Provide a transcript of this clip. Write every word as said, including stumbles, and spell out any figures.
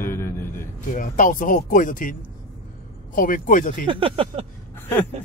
对对对对。对啊，到时候跪着听，后面跪着听。